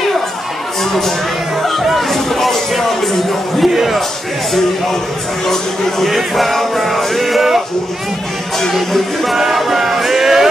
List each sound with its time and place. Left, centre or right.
1.6 s a man's voice: centre
5.5 s speech: centre
8.9 s speech: centre
9.4 s music: centre